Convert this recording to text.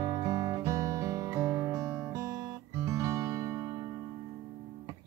(no speech)